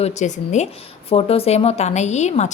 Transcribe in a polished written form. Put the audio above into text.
వచ్చేసింది. ఫొటోస్ ఏమో తనయి, మా.